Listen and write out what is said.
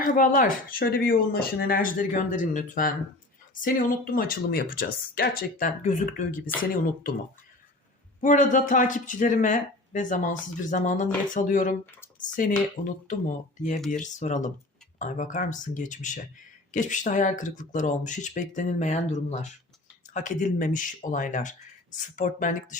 Merhabalar. Şöyle bir yoğunlaşın, enerjileri gönderin lütfen. Seni unuttum açılımı yapacağız. Gerçekten gözüktüğü gibi seni unuttu mu? Bu arada takipçilerime ve zamansız bir zamana niyet alıyorum. Seni unuttu mu diye bir soralım. Ay bakar mısın geçmişe? Geçmişte hayal kırıklıkları olmuş, hiç beklenilmeyen durumlar. Hak edilmemiş olaylar. Sportmenlik dışı.